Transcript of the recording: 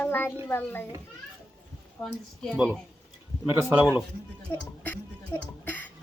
লাড়ি ভাল লাগে। বলো, তুমি একটা ছড়া বলো।